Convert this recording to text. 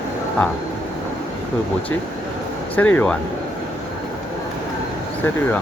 아, 그 뭐지? 세례 요한. 세례 요한.